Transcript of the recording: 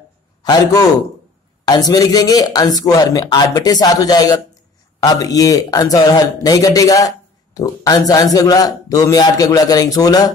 हर को अंश में लिख देंगे, अंश को हर में 8/7 हो जाएगा। अब ये अंश और हर नहीं कटेगा तो अंश अंश का गुणा, 2 में 8 का गुणा करेंगे 16।